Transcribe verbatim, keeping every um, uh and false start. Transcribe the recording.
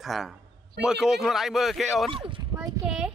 ថាមើលគោខ្លួនឯងមើលគេអូន មើលគេ។